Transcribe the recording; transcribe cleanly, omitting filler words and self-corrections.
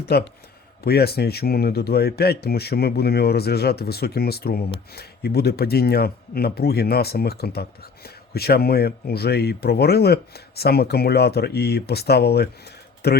Пояснюю, чому не до 2,5, тому що ми будемо його розряджати високими струмами і буде падіння напруги на самих контактах. Хоча ми вже і проварили сам акумулятор і поставили три.